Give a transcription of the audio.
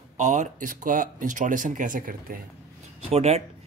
और इसका इंस्टॉलेशन कैसे करते हैं, सो that.